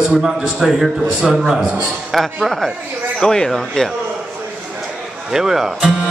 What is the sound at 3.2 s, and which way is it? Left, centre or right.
Speech, centre.